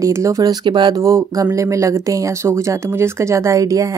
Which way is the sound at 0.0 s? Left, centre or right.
Right.